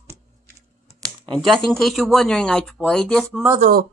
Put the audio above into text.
And just in case you're wondering, I tried this muzzle.